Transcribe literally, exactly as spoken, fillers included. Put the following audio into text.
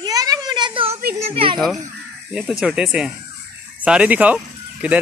ये देख, मुझे दो कितने प्यारे। दिखाओ, ये तो छोटे से हैं। सारे दिखाओ, किधर?